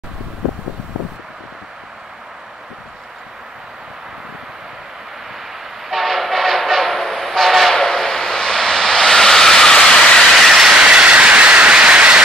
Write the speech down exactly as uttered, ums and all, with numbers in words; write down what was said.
(no speech)